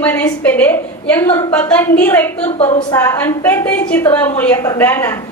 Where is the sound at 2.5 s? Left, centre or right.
Left.